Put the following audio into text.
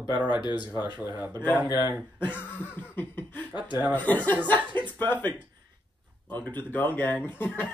Better ideas you've actually had. The Gong Gang. God damn it. It's perfect. Welcome to the Gong Gang.